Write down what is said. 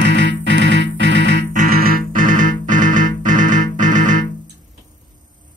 (no speech)